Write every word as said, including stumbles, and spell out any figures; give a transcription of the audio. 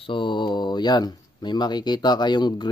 So, yan. May makikita kayong